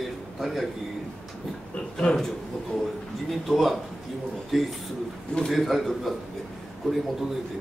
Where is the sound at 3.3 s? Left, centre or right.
Centre.